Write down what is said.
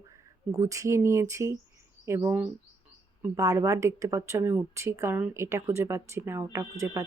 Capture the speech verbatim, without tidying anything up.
গুছিয়ে নিয়েছি এবং বারবার দেখতে পাচ্ছ আমি উঠছি, কারণ এটা খুঁজে পাচ্ছি না, ওটা খুঁজে পাচ্ছি।